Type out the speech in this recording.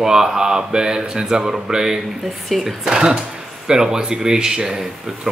Qua, bella, senza problemi. Eh sì. Però poi si cresce, purtroppo.